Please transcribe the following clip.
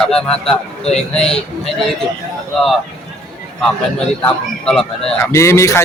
ได้มาตัวเองให้ดีที่สุดแล้วก็ ฝากแฟนมวยติดตามผมตลอดไปด้วยครับ มีใคร